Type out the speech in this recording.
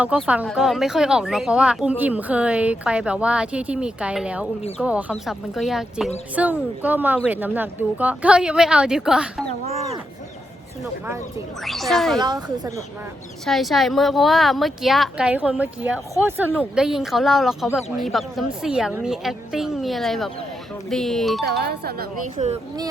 เราก็ฟังก็ไม่ค่อยออกเนาะเพราะว่าอุมอิ่มเคยไปแบบว่าที่ที่มีไกด์แล้ว อุมอิ่มก็บอกว่าคำศัพท์มันก็ยากจริง ซึ่งก็มา weight น้ำหนักดูก็ยังไม่เอาดีกว่า แต่ว่า สนุกมากจริง ใช่ แต่เขาเล่าคือสนุกมาก ใช่ใช่เพราะว่าเมื่อกี้ไกด์คนเมื่อกี้โคตรสนุกได้ยินเขาเล่าแล้วเขาแบบมีแบบน้ำเสียงมี acting มีอะไรแบบดี แต่ว่าสำหรับนี่คือนี่